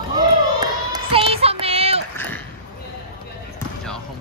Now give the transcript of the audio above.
40秒。仲有空。